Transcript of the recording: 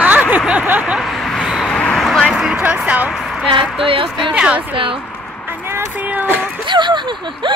My future self. Yeah, to your future self. 안녕하세요.